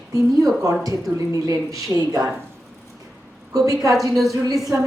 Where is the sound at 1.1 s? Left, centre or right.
Right.